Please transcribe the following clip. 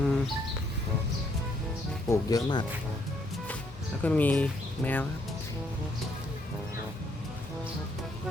ปลูกเยอะมาก แล้วก็มีแมวครับ